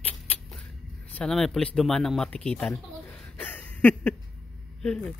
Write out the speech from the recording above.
Sana may pulis dumaan ng matikitan.